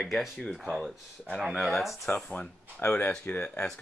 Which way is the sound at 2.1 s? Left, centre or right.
Left.